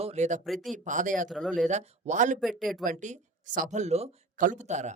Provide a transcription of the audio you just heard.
లేదా ప్రతి పాదయాత్రలో లేదా వాళ్ళు పెట్టేటువంటి సభల్లో కలుపుతారా?